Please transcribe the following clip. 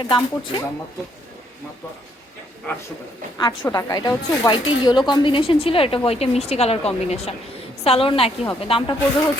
দাম পড়ছে দাম মাত্র মাত্র 800 টাকা। 800 টাকা। এটা হচ্ছে হোয়াইটে ইয়েলো কম্বিনেশন ছিল, এটা হোয়াইটে মিষ্টি কালার কম্বিনেশন। সালোয়ার একই হবে। দামটা পড়বে হচ্ছে।